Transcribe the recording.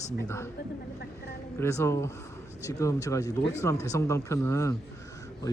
있습니다. 그래서 지금 제가 이제 노트르담 대성당 편은